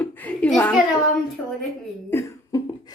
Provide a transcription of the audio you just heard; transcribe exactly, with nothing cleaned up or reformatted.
Ти Іван. сказала, вам буде мені.